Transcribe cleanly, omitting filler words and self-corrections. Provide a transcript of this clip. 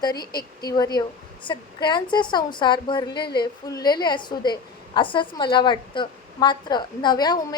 तरी एकटीवर येवो. सगळ्यांचे संसार भरलेले फुललेले असू दे असंच मला वाटतं. मात्र नव्या.